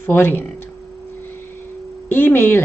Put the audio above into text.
forint. E-mail.